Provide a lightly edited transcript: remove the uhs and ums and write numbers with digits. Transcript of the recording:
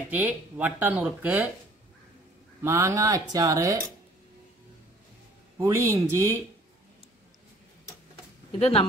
വട്ടനുറുക്ക്, മാങ്ങ അച്ചാറ്, പുളിയിഞ്ചി. ഇത്.